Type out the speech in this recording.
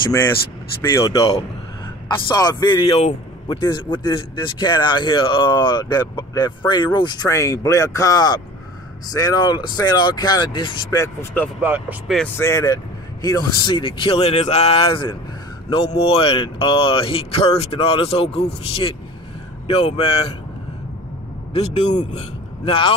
Your man Speldawg. I saw a video with this cat out here, that Freddie Roach trained Blair Cobb, saying all kind of disrespectful stuff about Spence, saying that he don't see the killer in his eyes and no more, and he cursed and all this old goofy shit. Yo, man, this dude. Now I